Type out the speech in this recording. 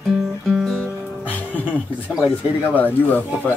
Sema kajitahidi kama anajua.